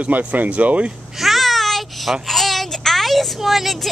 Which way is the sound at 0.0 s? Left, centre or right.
Right.